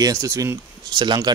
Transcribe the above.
Against the swing Sri Lanka.